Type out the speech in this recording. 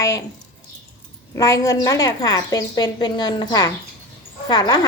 ลายเงินนั่นแหละค่ะ เป็นเงินค่ะ ค่ะรหัส